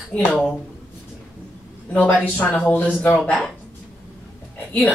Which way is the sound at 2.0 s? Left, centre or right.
Centre.